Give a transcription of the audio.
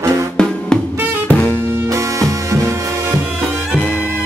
(no speech)